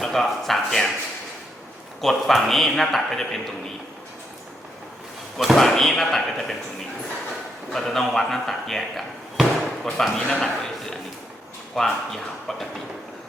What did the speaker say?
แล้วก็สามแกน กดฝั่งนี้หน้าตัดก็จะเป็นตรงนี้ กดฝั่งนี้หน้าตัดก็จะเป็นตรงนี้ ก็จะต้องวัดหน้าตัดแยกกัน กดฝั่งนี้หน้าตัดก็คืออันนี้ กว้างยาวปกติ